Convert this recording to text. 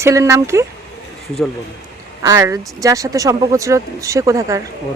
ছেলের নাম কি? সুজল বর্মন। আর যার সাথে সম্পর্ক ছিল সে কোথাকার?